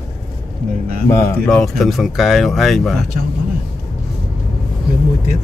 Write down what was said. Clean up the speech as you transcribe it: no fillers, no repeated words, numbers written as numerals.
នៅណា បាទដងស្ទឹងសង្កែនោះឯងបាទ ចោលបាត់ហើយមានមួយទៀត។